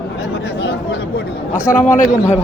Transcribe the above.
আসসালামু আলাইকুম ভাই।